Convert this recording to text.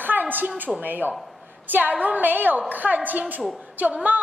看清楚没有？假如没有看清楚，就贸。